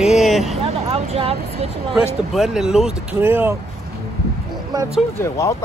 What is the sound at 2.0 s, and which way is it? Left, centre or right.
Speech, centre.